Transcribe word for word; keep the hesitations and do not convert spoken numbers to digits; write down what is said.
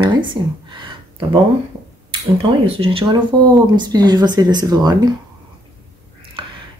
Lá em cima, tá bom? Então é isso, gente. Agora eu vou me despedir de vocês desse vlog.